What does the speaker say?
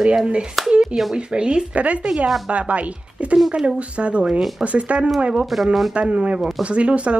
Podrían decir. Y yo muy feliz. Pero este ya va bye. Este nunca lo he usado, ¿eh? O sea, está nuevo, pero no tan nuevo. O sea, sí lo he usado.